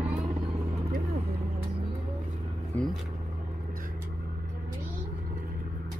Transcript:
Hmm?